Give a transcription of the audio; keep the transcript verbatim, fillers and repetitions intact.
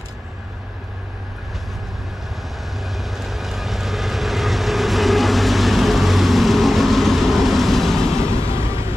(no speech)